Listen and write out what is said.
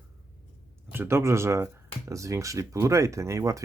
Znaczy dobrze, że zwiększyli pull rate, nie? I łatwiej.